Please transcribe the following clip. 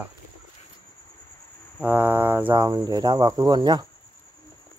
Giờ mình để đa bậc luôn nhá.